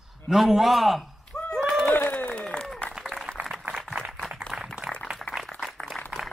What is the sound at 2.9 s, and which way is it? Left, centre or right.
Applause, centre.